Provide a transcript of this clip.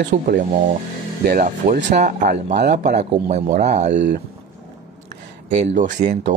Supremo de la Fuerza Armada para conmemorar el 200.